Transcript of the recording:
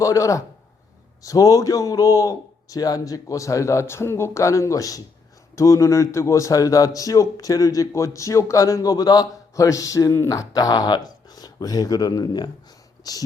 버려라. 소경으로 죄 안 짓고 살다 천국 가는 것이 두 눈을 뜨고 살다 지옥 죄를 짓고 지옥 가는 것보다 훨씬 낫다. 왜 그러느냐?